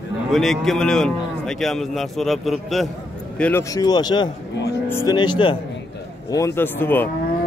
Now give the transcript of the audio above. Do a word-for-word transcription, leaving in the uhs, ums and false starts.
o'n ikki million akamiz narx so'rab turibdi. Peli qushi yuvosh, a? Suti nechta? o'nta suti bor.